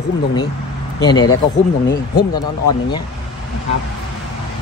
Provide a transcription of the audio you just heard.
หุ้มตรงนี้เนี่ยแล้วก็หุ้มตรงนี้หุ้มตอนอ่อนๆอย่างเงี้ยนะครับ